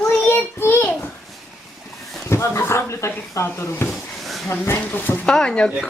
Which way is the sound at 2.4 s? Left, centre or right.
Left.